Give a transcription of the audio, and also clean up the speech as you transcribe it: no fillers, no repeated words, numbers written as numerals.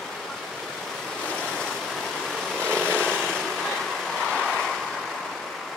(no speech)